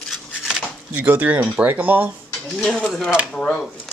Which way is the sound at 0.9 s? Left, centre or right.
Centre.